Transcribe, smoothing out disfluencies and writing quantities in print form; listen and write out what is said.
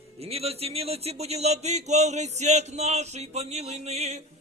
И милостив, милостив буди, Владыко, о гресех наших, помилуй ны.